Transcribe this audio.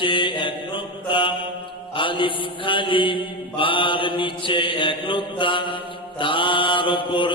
এক নোক্তা, আলিফ খালি, বার নিচে এক নোক্তা, তার উপর।